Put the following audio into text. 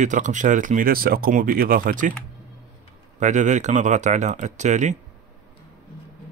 رقم شهادة الميلاد سأقوم بإضافته. بعد ذلك نضغط على التالي.